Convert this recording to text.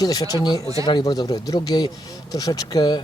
Ci doświadczeni zagrali bardzo dobrze w drugiej, troszeczkę.